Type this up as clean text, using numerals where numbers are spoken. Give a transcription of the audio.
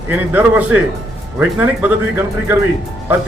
એની દર વર્ષે વૈજ્ઞાનિક પદ્ધતિથી ગણતરી કરવી.